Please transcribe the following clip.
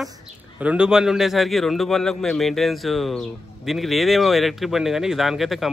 రెండు బండ్లు ఉండేసరికి రెండు బండ్లకు మేము మెయింటెనెన్స్ దీనికి లేదేమో ఎలక్ట్రిక్ బండి, కానీ దానికైతే.